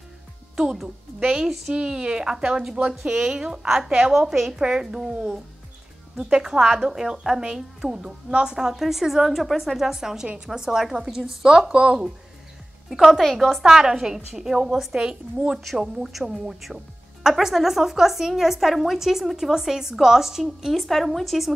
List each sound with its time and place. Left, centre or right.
0.6 s a woman's voice: centre
6.1 s a woman's voice: centre
12.9 s speech: centre
13.7 s a woman's voice: centre